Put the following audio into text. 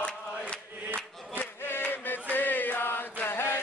Ki mitzion.